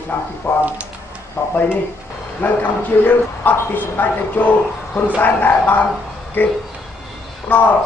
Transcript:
ឆ្នាំ2013នេះ នៅកម្ពុជាយើងអត់ពីសម្ដេចតេជោហ៊ុនសែនដែលបានគេផ្ដល់។